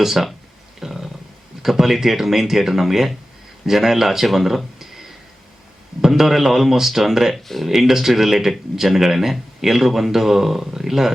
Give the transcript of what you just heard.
ದಿವಸ Kapali theatre, main theatre ನಮಗೆ. ಜನ ಎಲ್ಲ ಆಚೆ ಬಂದರು. ಬಂದವರೆಲ್ಲ ಆಲ್ಮೋಸ್ಟ್ ಅಂದರೆ ಇಂಡಸ್ಟ್ರಿ ರಿಲೇಟೆಡ್ ಜನಗಳೇನೆ. ಎಲ್ಲರೂ ಬಂದು ಇಲ್ಲ.